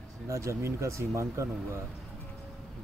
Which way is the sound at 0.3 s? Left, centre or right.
Right.